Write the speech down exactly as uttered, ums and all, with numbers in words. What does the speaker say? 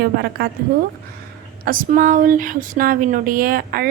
வரகாத்துஹு. அஸ்மாவுல் ஹுஸ்னாவினுடைய.